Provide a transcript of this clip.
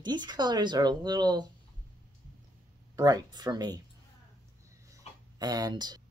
These colors are a little bright for me. And